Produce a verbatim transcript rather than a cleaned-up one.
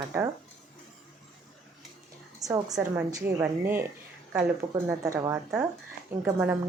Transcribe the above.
So ఒకసారి మంచిగా ఇవన్నీ కలుపుకున్న తర్వాత ఇంకా మనం.